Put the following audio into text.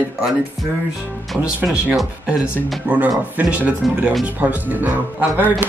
I need food. I'm just finishing up editing. Well, no, I've finished editing the video. I'm just posting it now. I have a very